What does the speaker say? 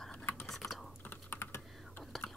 からないんですけど、本当に。